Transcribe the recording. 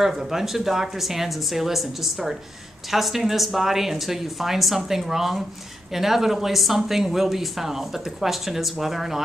Of a bunch of doctors' hands and say, listen, just start testing this body until you find something wrong. Inevitably, something will be found, but the question is whether or not